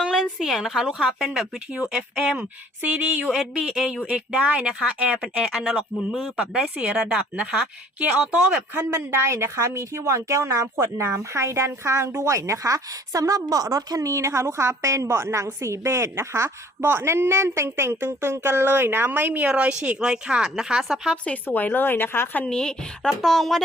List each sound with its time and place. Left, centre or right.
0.0 s a woman's voice: centre
2.8 s speech: right
3.2 s speech: centre
4.3 s speech: right; by 6.3 s centre
6.3 s speech: centre
8.7 s a woman's voice: right
19.5 s speech: centre
21.4 s speech: left
22.4 s speech: centre